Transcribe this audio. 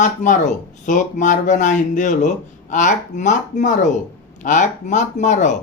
মাত মারো, চোখ মারবে না হিন্দি হলো আঁখ মাত মারো, আঁখ মাত মারো।